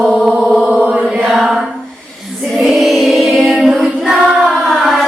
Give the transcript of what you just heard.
Згинуть.